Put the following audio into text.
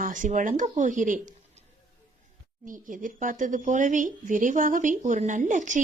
ஆசி வழங்கப் போகிறேன். நீ எதிர்பார்த்தது போலவே விரைவாகவே ஒரு நல்ல